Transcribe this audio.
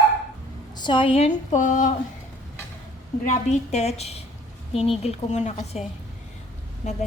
So, ayan po. Grabe tech. Tinigil ko muna kasi.